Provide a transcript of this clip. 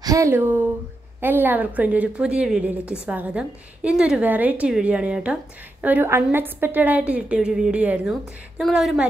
Hello, എല്ലാവർക്കും എന്റെ ഒരു പുതിയ വീഡിയോയിലേക്ക് സ്വാഗതം. ഇന്നൊരു വെറൈറ്റി വീഡിയോ ആണ് കേട്ടോ. ഒരു അൺഎക്സ്പെക്റ്റഡ് ആയിട്ട് കിട്ടിയ ഒരു വീഡിയോ ആയിരുന്നു. ഞങ്ങളൊരു.